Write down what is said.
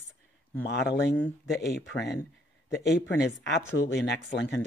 Modeling the apron. The apron is absolutely in excellent condition.